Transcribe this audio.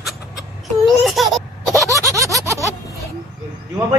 Juma pa.